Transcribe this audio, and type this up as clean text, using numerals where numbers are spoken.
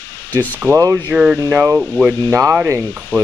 Disclosure note would not include.